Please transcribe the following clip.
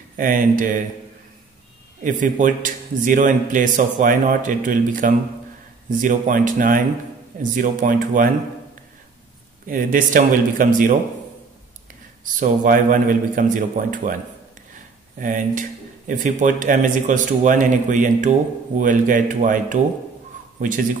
And if we put 0 in place of y naught, it will become 0.9, 0.1. This term will become 0, so y1 will become 0.1. And if we put m is equals to 1 in equation 2, we will get y2, which is